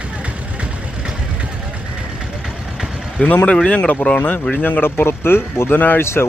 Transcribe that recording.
ഇത് നമ്മുടെ വിഴിഞ്ഞം കടപ്പുറമാണ്. വിഴിഞ്ഞം കടപ്പുറത്ത് ബുധനാഴ്ച